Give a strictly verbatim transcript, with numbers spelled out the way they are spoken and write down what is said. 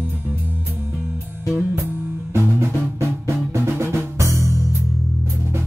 (no speech)